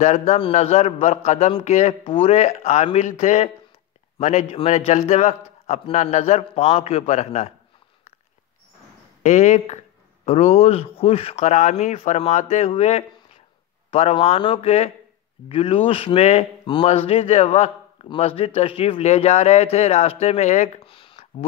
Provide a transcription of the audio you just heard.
दरदम नज़र बरकदम के पूरे आमिल थे। मैंने चलते वक्त अपना नज़र पाँव के ऊपर रखना। एक रोज़ खुश करामी फरमाते हुए परवानों के जुलूस में मस्जिद तशरीफ़ ले जा रहे थे। रास्ते में एक।